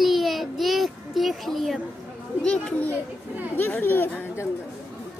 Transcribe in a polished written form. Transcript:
लिए देख लिए देख लिए देख लिए।